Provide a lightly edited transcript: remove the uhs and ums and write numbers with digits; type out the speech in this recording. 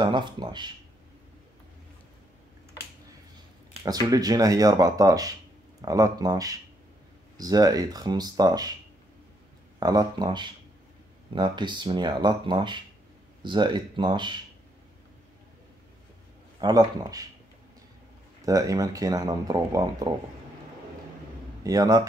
هنا في 12، غتولي تجينا هي 14 على 12 زائد 15 على 12 ناقص 8 على 12 زائد 12 على 12. دائما كاينه هنا مضروبة مضروبة، هي ناقص.